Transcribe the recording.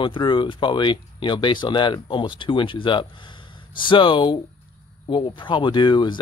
Through, it was probably, you know, based on that, almost 2 inches up. So what we'll probably do is